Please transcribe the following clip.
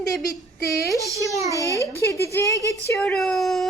De bitti. Şimdi kediciye geçiyoruz.